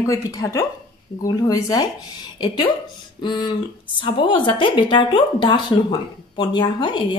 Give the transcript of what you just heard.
এনেকৈ পিঠাটো গোল হৈ যায়। এইটো চাব যাতে বেটাৰটো ডাঠ নহয়, পনীয়া হয়। এয়া।